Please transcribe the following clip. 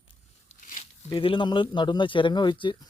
അപ്പോൾ ഇതിൽ നമ്മൾ നടുന്ന ചിരങ്ങ ഒഴിച്ച്.